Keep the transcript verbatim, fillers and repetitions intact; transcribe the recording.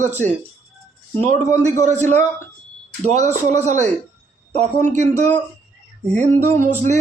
করছে। নোটবন্দি করেছিল দু হাজার ষোলো সালে, তখন কিন্তু হিন্দু মুসলিম।